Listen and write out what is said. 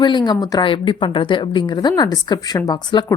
சிவலிங்க முத்ரா எப்படி பண்ணுறது அப்படிங்கிறத நான் டிஸ்கிரிப்ஷன் பாக்ஸில்.